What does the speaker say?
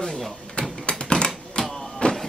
るんよ。